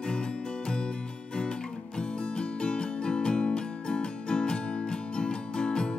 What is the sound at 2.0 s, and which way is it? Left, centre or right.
Music, left.